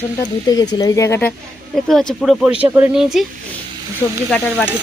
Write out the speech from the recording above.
বাসনটা ধুতে গেছিলো, ওই জায়গাটা দেখতে পাচ্ছি পুরো পরিষ্কার করে নিয়েছি। সবজি কাটার বাকি।